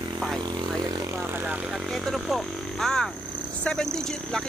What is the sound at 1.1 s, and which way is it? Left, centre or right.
Vehicle, right.